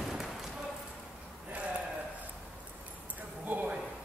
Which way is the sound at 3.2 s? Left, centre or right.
Right.